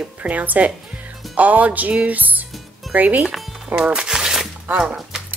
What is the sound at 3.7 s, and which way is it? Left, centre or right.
Speech, centre.